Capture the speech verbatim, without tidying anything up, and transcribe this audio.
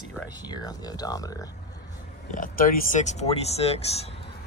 See right here on the odometer. Yeah, thirty-six forty-six.